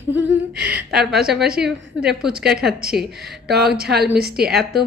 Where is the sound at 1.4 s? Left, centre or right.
Right.